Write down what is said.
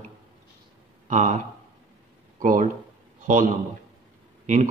Are called whole number.